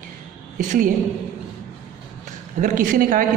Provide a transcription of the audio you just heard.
इसलिए अगर किसी ने कहा कि